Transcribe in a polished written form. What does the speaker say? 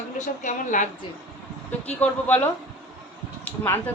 এগুলো সব কেমন লাগছে। তো কি করব বলো, মানতে।